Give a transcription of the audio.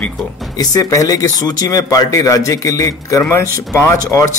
को। इससे पहले की सूची में पार्टी राज्य के लिए क्रमशः 5 और